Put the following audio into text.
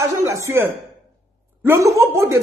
L'argent de la sueur. Le nouveau beau.